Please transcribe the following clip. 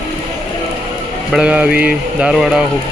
Belagavi, Dharwad.